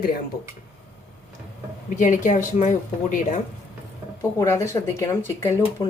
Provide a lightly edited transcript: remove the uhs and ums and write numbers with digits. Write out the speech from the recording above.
ഗ്രാമ്പു. ബിരിയാണിക്ക് ആവശ്യമായ ഉപ്പ് കൂടി ഇടാം. ഉപ്പ് കൂടാതെ ശ്രദ്ധിക്കണം, ചിക്കനിൽ ഉപ്പ്.